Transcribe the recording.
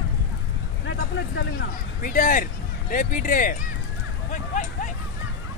Peter, டேய் Peter.